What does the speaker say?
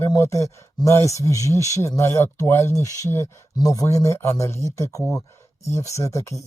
Отримати найсвіжіші, найактуальніші новини, аналітику і все таке.